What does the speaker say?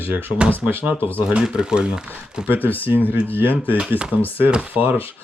Якщо вона смачна, то взагалі прикольно. Купити всі інгредієнти, якийсь там сир, фарш.